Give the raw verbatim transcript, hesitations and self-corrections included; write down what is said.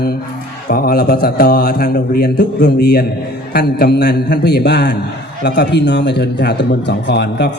ผอรปสตทางโรงเรียนทุกโรงเรียน ท่านกำนันท่านผู้ใหญ่บ้าน แล้วก็พี่น้องประชาชนชาวตำบลสองคอนก็